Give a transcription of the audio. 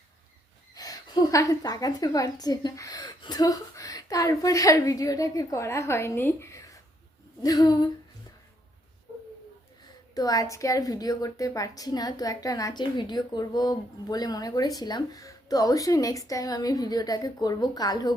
ও আর তাকাতে পারছে না। তো তারপরে আর ভিডিওটাকে করা হয়নি। তো আজকে আর ভিডিও করতে পারছি না। তো একটা নাচের ভিডিও করব বলে মনে করেছিলাম, তো অবশ্যই নেক্সট টাইম আমি ভিডিওটাকে করব, কাল হোক।